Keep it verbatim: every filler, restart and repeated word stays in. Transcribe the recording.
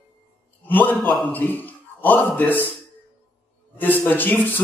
More importantly, all of this is achieved through